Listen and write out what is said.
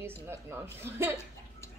No, I'm just playing.